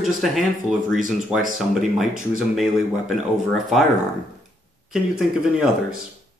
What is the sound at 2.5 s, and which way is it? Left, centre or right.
Speech, centre.